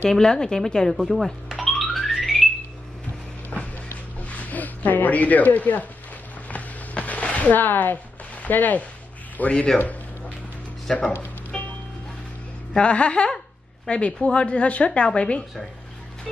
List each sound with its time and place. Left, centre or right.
0.1 s a woman's voice: centre
1.6 s music: centre
3.4 s music: left
6.5 s a sound: left
9.4 s a woman's voice: left
10.9 s a woman's voice: centre
11.5 s music: centre
12.7 s a woman's voice: left